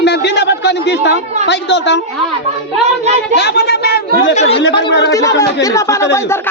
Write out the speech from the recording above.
మేము బిందె పట్టుకొని తీస్తాం, పైకి తోలుతాం. లేకపోతే మేము.